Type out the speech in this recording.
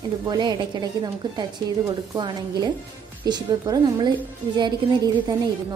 ഇതുപോലെ ഇടയ്ക്കിടയ്ക്ക് നമുക്ക് ടച്ച് ചെയ്ത് കൊടുക്കുകയാണെങ്കിൽ ടിഷ്യൂ പേപ്പർ നമ്മൾ വിചാരിക്കുന്ന രീതിയിൽ തന്നെ ഇരുന്നു.